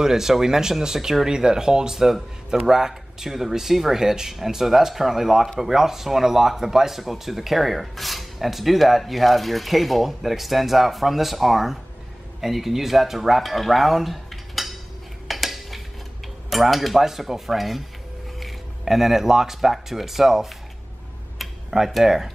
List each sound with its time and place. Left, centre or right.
0.0 s speech: centre
15.2 s a sound: centre
16.4 s speech: centre
21.4 s tick-tock: centre